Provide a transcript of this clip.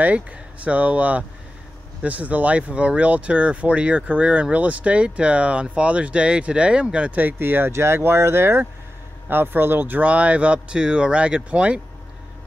Lake. So this is the life of a realtor, 40-year career in real estate. On Father's Day today, I'm going to take the Jaguar there out for a little drive up to a Ragged Point.